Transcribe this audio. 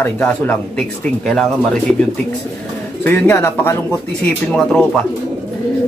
Rin, kaso lang, texting, kailangan ma-receive yung text. So yun nga, napakalungkot isipin mga tropa.